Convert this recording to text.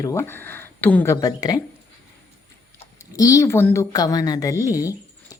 ಇರುವ ತುಂಗಭದ್ರೆ. ಈ ಒಂದು ಕವನದಲ್ಲಿ.